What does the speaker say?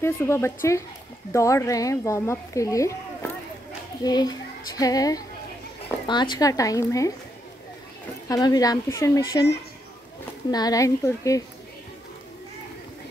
सुबह बच्चे दौड़ रहे हैं वार्म अप के लिए। ये 6:05 का टाइम है। हम अभी रामकृष्ण मिशन नारायणपुर के।